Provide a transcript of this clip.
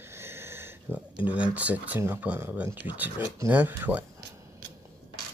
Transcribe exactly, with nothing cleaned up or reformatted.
Le vingt-sept, c'est pas le vingt-huit, le vingt-neuf, ouais.